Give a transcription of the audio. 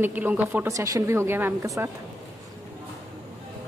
निक्की लोगों का photo session भी हो गया मैम के साथ।